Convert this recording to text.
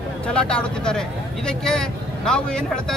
ಚೆಲ್ಲಾಟ ಆಡುತ್ತಿದ್ದಾರೆ. ಇದಕ್ಕೆ ನಾವು ಏನು ಹೇಳ್ತಾ